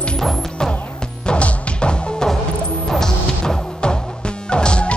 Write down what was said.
(no speech)